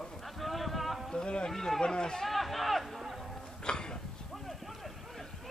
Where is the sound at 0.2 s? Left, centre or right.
Centre.